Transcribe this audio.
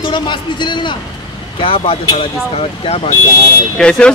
थोड़ा मास्क नीचे ले लो ना। क्या बात है सारा जिसका क्या बात है। कैसे हो?